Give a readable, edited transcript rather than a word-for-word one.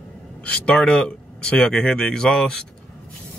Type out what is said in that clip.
Start up so y'all can hear the exhaust.